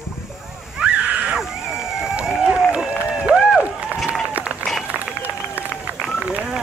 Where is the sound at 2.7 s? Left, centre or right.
Centre.